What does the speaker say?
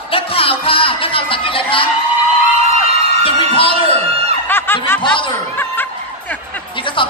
นักข่าวค่ะ นักข่าวภาษาอังกฤษอะไรคะ The reporter, the reporter. นี่ก็สอบ